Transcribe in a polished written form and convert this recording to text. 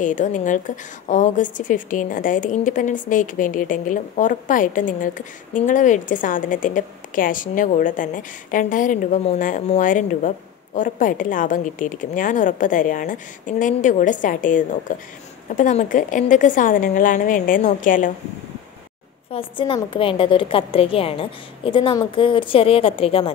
ചെയ്തോ. നിങ്ങൾക്ക് ഓഗസ്റ്റ് 15, അതായത് ഇൻഡിപെൻഡൻസ് ഡേക്ക് വേണ്ടിയിട്ടെങ്കിലും ഉറപ്പായിട്ടും നിങ്ങൾക്ക് നിങ്ങൾ മേടിച്ച സാധനത്തിന്റെ ക്യാഷിന്റെ കൂടെ തന്നെ 2000 രൂപ 3000 രൂപ ഉറപ്പായിട്ട് ലാഭം കിട്ടിയിരിക്കും. ഞാൻ ഉറപ്പ് തരികയാണ്. നിങ്ങൾ എന്റെ കൂടെ സ്റ്റാർട്ട് ചെയ്ത് നോക്ക്. അപ്പോൾ നമുക്ക് എന്തൊക്കെ സാധനങ്ങളാണ് വേണ്ടതെന്ന് നോക്കിയാലോ. ഫസ്റ്റ് നമുക്ക് വേണ്ടത് ഒരു കത്രികയാണ്. ഇത് നമുക്ക് ഒരു ചെറിയ കത്രിക മതി.